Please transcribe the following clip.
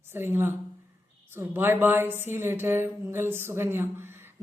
சரிங்களா? So bye bye, see later. உங்கள் சுகன்யா.